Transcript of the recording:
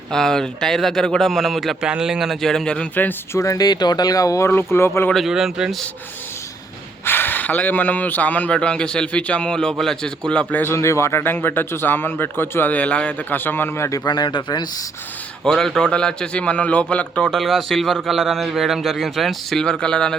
Tyre దగ్గర కూడా మనం ఇట్లా ప్యానలింగ్ అనేది చేయడం జరిగింది ఫ్రెండ్స్. చూడండి, టోటల్గా ఓవర్ లుక్ లోపల కూడా చూడండి ఫ్రెండ్స్. అలాగే మనం సామాన్ పెట్టడానికి సెల్ఫ్ ఇచ్చాము. లోపల వచ్చేసి కుల్లా ప్లేస్ ఉంది. వాటర్ ట్యాంక్ పెట్టచ్చు, సామాన్ పెట్టుకోవచ్చు. అది ఎలాగైతే కస్టమర్ మీద డిపెండ్ అయి ఉంటుంది friends. Overall total వచ్చేసి మనం లోపల టోటల్గా సిల్వర్ కలర్ అనేది వేయడం జరిగింది friends. Silver colour అనేది.